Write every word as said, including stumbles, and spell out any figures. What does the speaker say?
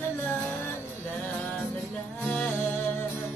La la la la la.